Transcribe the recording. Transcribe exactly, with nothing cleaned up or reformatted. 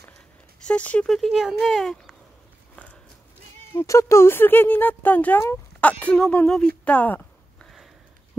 久しぶりやね。ちょっと薄毛になったんじゃん。あ、角も伸びた。